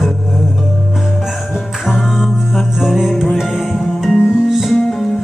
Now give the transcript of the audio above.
And the comfort that he brings.